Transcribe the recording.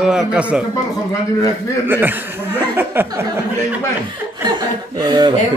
قصر. كبر الخبز غنديرو لها كبير، الخبز يومين.